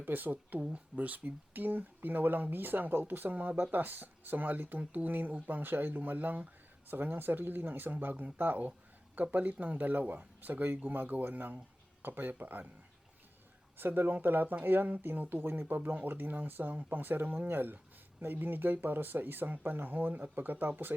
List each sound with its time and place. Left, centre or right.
0.0 s speech: right
0.9 s speech: right
3.3 s speech: right
6.8 s speech: right
13.7 s speech: right